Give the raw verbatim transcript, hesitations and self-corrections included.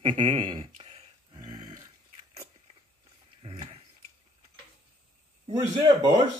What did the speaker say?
What's that, boss?